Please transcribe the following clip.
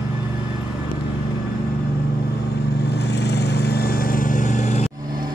(no speech)